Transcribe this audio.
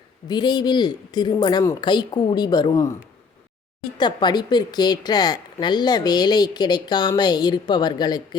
விரைவில் திருமணம் கைகூடி வரும். படித்த படிப்பிற்கேற்ற நல்ல வேலை கிடைக்காம இருப்பவர்களுக்கு.